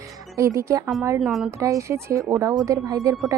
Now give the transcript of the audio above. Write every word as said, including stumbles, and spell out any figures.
এদিকে আমার ননদরা এসেছে, ওরাও ওদের ভাইদের ফোঁটা।